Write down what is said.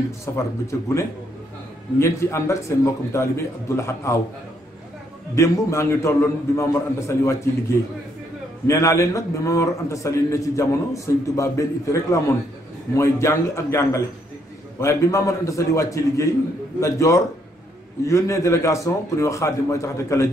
Safar bëccëg gu ne ngeen ci ànd ak seen mbokkum taalibe Abdou Lahad Aw. Démb maa ngi tolloon bi Maam Mor Anta Sali wàcc liggéey. Nee naa leen nag bi Maam Mor Anta Sali ne ci jamono Sëñ Tuubaa benn itte rek la amoon, mooy jàng ak jàngale. Waaye bi Maam Mor Anta Sali wàcc liggéey la Joor yónnee délégation ku ñuy wax Xaadim mooy taxate kala.